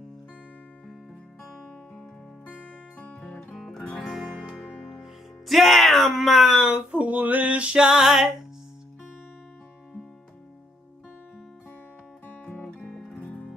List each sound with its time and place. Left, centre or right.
1.4 s music: centre
3.2 s music: centre
4.1 s music: centre
5.5 s speech: centre
6.9 s music: right; by 8.3 s centre
12.4 s music: centre
13.1 s music: left